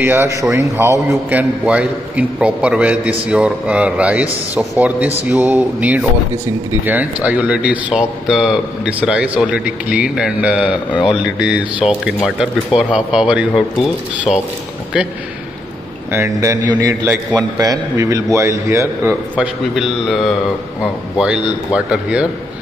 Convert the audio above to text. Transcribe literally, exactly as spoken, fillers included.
We are showing how you can boil in proper way this your uh, rice. So for this you need all these ingredients. I already soaked the this rice, already cleaned and uh, already soak in water. Before half hour you have to soak, okay. And then you need like one pan. We will boil here. Uh, first we will uh, uh, boil water here.